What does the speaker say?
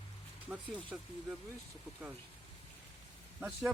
Максим зараз підійде ближче, покаже. Значить, я